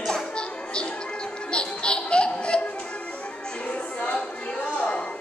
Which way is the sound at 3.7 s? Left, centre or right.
Left.